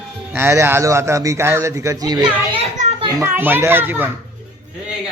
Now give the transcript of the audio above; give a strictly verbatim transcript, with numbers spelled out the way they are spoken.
नाही रे, आलो आता मी. काय झालं तिकडची वे- म- मंडळाची पण.